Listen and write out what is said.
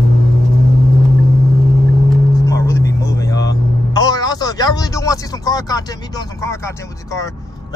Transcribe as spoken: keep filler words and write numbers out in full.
This might really be moving, y'all. Oh, and also, if y'all really do want to see some car content, me doing some car content with this car,